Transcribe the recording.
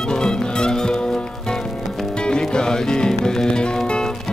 Bona ni kalibe.